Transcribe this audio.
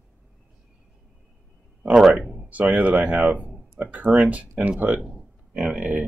All right, so I know that I have a current input and a